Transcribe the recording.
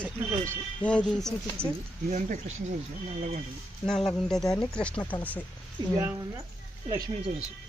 తులసి. ఏది చూపించు. ఇదంతా కృష్ణ తులసి, నల్లగా ఉంటుంది. నల్లగుండేదాన్ని కృష్ణ తులసి. ఇది ఏమన్నా లక్ష్మీ తులసి.